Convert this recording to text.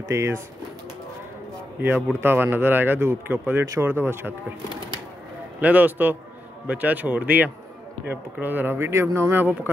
तेज़। ये अब उड़ता हुआ नज़र आएगा धूप के अपोजिट, छोड़ दो बस छत पे। ले दोस्तों बच्चा छोड़ दिया, ये पकड़ो ज़रा, वीडियो बनाओ, मैं आपको पकड़।